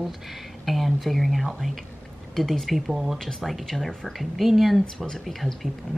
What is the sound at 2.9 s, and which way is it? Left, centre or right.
Speech, centre.